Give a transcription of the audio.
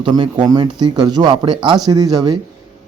તમે કોમેન્ટથી કરજો. આપણે આ સિરીઝ હવે.